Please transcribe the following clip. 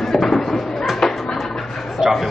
Chopping.